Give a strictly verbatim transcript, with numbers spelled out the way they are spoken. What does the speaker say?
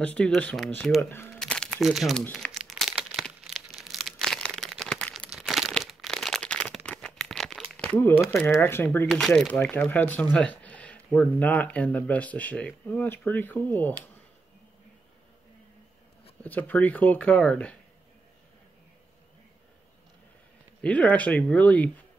Let's do this one and see what see what comes. Ooh, it looks like they're actually in pretty good shape. Like, I've had some that were not in the best of shape. Ooh, that's pretty cool. That's a pretty cool card. These are actually really